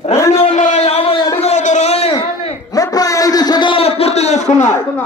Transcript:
250 అడుగుల దూరాన్ని 35 సెకండ్లలో పూర్తి చేసుకున్నారు.